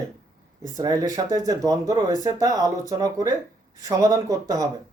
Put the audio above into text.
ইসরায়েলের সাথে যে দ্বন্দ্ব রয়েছে তা আলোচনা করে সমাধান করতে হবে।